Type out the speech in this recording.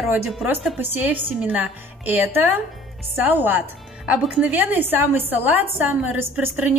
Просто посеяв семена. Это салат. Обыкновенный самый салат, самый распространенный.